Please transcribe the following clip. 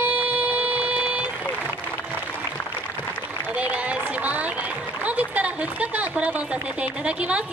お願いします。本日から2日間コラボさせていただきます。